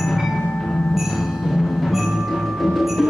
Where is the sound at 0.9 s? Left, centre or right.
Centre.